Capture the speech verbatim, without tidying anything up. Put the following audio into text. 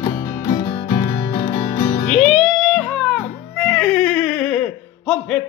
Jiha! Mi! Han het.